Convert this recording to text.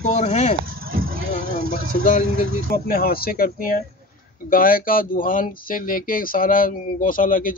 और हैं सरदार इंद्रजीत अपने हाथ से करती हैं। गाय का दुहान से लेके सारा गौशाला के।